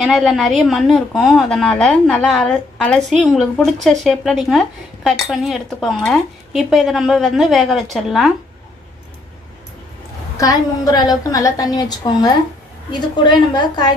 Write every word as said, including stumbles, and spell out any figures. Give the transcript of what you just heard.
ஏன்னா இதில் நிறைய மண் இருக்கும். அதனால் நல்லா அல அலசி உங்களுக்கு பிடிச்ச ஷேப்பில் நீங்கள் கட் பண்ணி எடுத்துக்கோங்க. இப்போ இதை நம்ம வந்து வேக வச்சிடலாம். காய் முங்குற அளவுக்கு நல்லா தண்ணி வச்சுக்கோங்க. இது கூட நம்ம காய்.